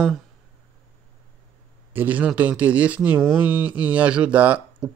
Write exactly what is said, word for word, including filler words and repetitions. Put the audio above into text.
Eles não têm interesse nenhum em, em ajudar o